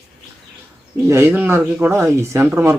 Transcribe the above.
ఈ 5.5కి కూడా ఈ సెంటర్ మార్క్.